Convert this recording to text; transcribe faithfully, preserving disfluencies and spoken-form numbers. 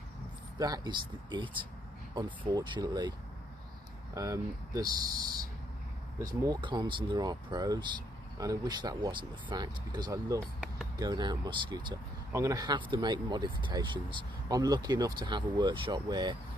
That is the, it, unfortunately. Um, there's, there's more cons than there are pros, and I wish that wasn't the fact, because I love going out on my scooter. I'm gonna have to make modifications. I'm lucky enough to have a workshop where